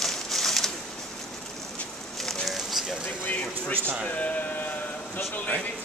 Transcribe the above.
There, just got I think we First time. Right?